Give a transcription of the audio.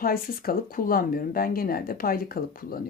Paysız kalıp kullanmıyorum. Ben genelde paylı kalıp kullanıyorum.